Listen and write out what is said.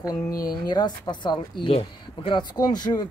Он не раз спасал и в городском же.